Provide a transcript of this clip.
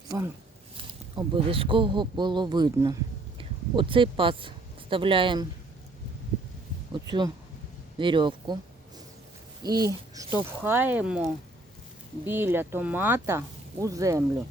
Вам обов'язково було видно. Оцей паз вставляємо оцю вірьовку і штовхаємо біля томата у землю.